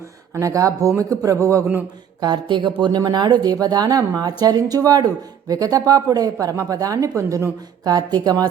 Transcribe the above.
అనగా భూమికి ప్రభువగును. కార్తీక పూర్ణిమ నాడు దీపదానం ఆచరించువాడు విగతపాపుడై పరమపదాన్ని పొందును. కార్తీక మాస.